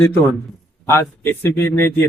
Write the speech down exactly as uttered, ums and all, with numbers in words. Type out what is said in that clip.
इथून आज एसीबीने जी.